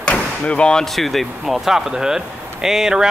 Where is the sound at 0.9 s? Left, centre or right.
Centre.